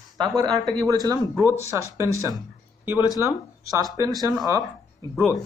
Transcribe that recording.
তারপর আরেকটা কি বলেছিলাম? Growth suspension. কি বলেছিলাম? Suspension of growth.